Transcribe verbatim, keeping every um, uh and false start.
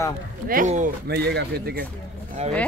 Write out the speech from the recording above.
Tú me llega, fíjate que. A ver.